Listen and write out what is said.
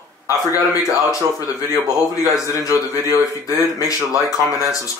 I forgot to make an outro for the video, but hopefully you guys did enjoy the video. If you did, make sure to like, comment, and subscribe.